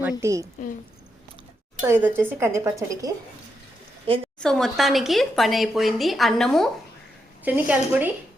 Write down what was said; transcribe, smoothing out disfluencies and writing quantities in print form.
మట్టి. సో ఇది వచ్చేసి కంది పచ్చడికి. సో మొత్తానికి పని అయిపోయింది. అన్నము, శనక్కాయల పొడి.